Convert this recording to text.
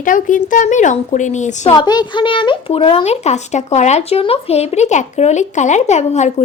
এটাও কিন্তু আমি রং করে নিয়েছি। তবে এখানে আমি পুরো রঙের কাজটা করার জন্য fabric acrylic colour ব্যবহার করি।